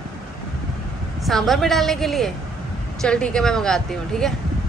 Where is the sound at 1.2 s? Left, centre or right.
Centre.